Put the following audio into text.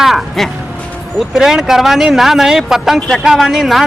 હે. ઉત્તરાયણ કરવાની ના નહીં, પતંગ ચકાવવાની ના.